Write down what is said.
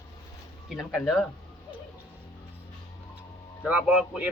กินนำกันเด้อ แต่ว่าบ่กู